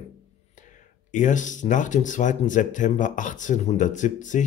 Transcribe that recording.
Erst nach dem 2. September 1870.